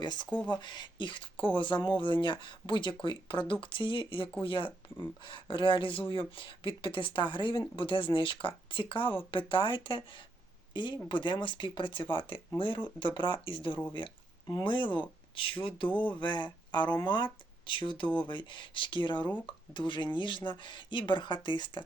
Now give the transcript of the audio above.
Обов'язково, і в кого замовлення будь-якої продукції, яку я реалізую, від 500 гривень буде знижка. Цікаво, питайте, і будемо співпрацювати. Миру, добра і здоров'я. Мило чудове, аромат чудовий, шкіра рук дуже ніжна і бархатиста.